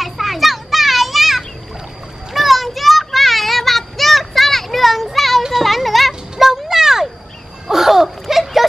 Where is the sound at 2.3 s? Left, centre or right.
Centre.